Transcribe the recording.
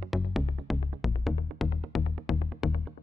(no speech)